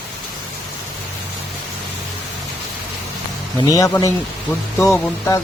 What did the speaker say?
Maniya pa ning udto buntag.